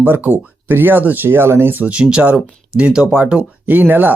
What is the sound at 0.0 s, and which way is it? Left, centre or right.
Speech, right.